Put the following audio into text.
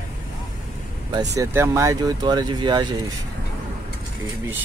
Vai ser até mais de 8 horas de viagem aí, filho. Os bichinhos.